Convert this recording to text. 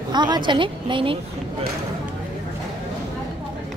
हाँ हाँ चलें, नहीं नहीं।